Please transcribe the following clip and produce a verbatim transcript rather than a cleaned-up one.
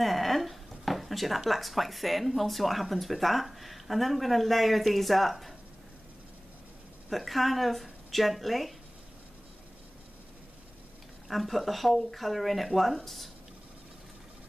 Then, actually that black's quite thin, we'll see what happens with that. And then I'm gonna layer these up, but kind of gently, and put the whole colour in at once.